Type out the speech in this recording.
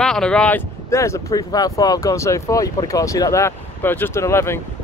Out on a ride, there's a proof of how far I've gone so far. You probably can't see that there, but I've just done 11.